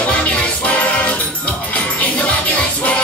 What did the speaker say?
Webulous world. In the Webulous world.